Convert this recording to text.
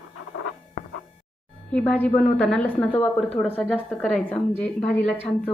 ही भाजी बनवताना लसणाचा वापर थोडासा जास्त करायचा, म्हणजे भाजीला छान चव.